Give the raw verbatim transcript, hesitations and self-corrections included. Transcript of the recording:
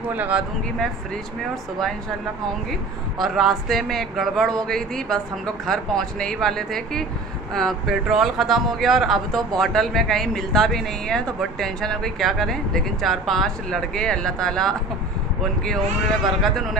वो लगा दूंगी मैं फ्रिज में और सुबह इंशाल्लाह खाऊंगी। और रास्ते में एक गड़बड़ हो गई थी, बस हम लोग घर पहुंचने ही वाले थे कि पेट्रोल ख़त्म हो गया और अब तो बॉटल में कहीं मिलता भी नहीं है, तो बहुत टेंशन हो गई क्या करें। लेकिन चार पांच लड़के, अल्लाह ताला उनकी उम्र में बरकत, उन्होंने।